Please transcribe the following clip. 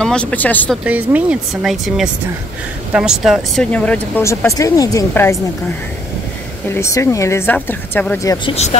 Может быть, сейчас что-то изменится, найти место. Потому что сегодня вроде бы уже последний день праздника. Или сегодня, или завтра. Хотя вроде я вообще читала.